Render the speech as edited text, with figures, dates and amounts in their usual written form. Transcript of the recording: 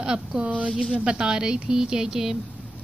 आपको ये मैं बता रही थी कि ये।